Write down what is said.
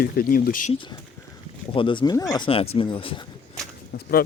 Кілька днів дощить. Погода змінилася, ну як змінилася? Насправді.